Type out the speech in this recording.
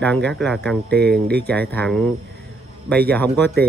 Đang rất là cần tiền đi chạy thận. Bây giờ không có tiền.